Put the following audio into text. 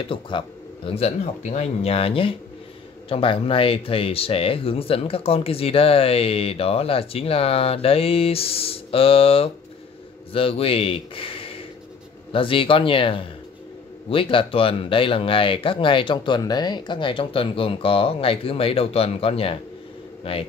Tiếp tục học hướng dẫn học tiếng Anh nhà nhé. Trong bài hôm nay thầy sẽ hướng dẫn các con cái gì đây? Đó là chính là Days of the Week. Là gì con nhỉ? Week là tuần, đây là ngày, các ngày trong tuần đấy. Các ngày trong tuần gồm có ngày thứ mấy đầu tuần con nhỉ? Ngày.